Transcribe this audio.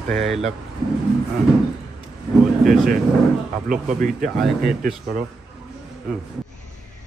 है ये लोग, हाँ, बहुत टेस्ट है। आप लोग को भी आके टेस्ट करो।